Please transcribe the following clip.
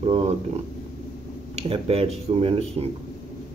Pronto. Repete com menos 5.